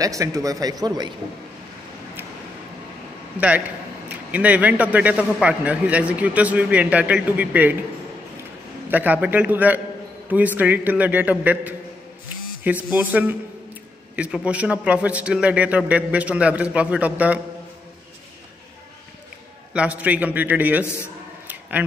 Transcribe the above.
X and 2 by 5 for Y. That in the event of the death of a partner, his executors will be entitled to be paid the capital to his credit till the date of death, his proportion of profits till the date of death based on the average profit of the last 3 completed years, and